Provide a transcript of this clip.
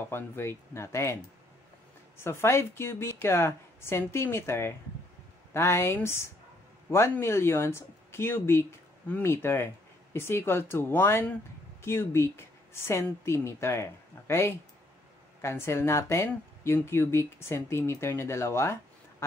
I-convert natin. So, 5 cubic centimeter times 1 million cubic meter is equal to 1 cubic centimeter. Okay? Cancel natin yung cubic centimeter na dalawa.